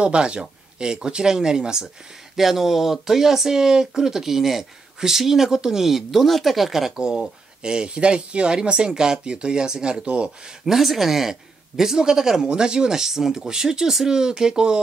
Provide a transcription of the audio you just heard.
バージョン、こちらになります。で、問い合わせ来るときにね、不思議なことに、どなたかからこう、左利きはありませんかっていう問い合わせがあると、なぜかね、別の方からも同じような質問ってこう集中する傾向。